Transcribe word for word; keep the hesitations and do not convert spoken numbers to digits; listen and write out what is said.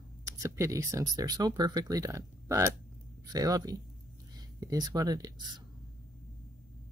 It's a pity since they're so perfectly done, but c'est la vie. It is what it is.